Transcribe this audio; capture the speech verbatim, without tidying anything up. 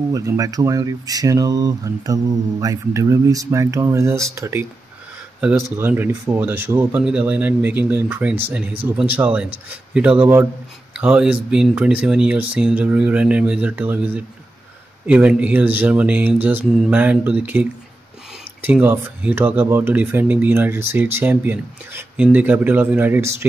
Welcome back to my YouTube channel Hunter Life. W W E SmackDown versus thirtieth August twenty twenty-four. The show opened with L A Knight making the entrance and his open challenge. He talked about how it's been twenty-seven years since W W E ran a major television event here in Germany. Just man to the kick thing off. He talked about the defending the United States champion in the capital of United States.